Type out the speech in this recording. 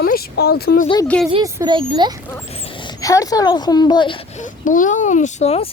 Altımızda geziyor sürekli. Her tarafım boyamamış lan.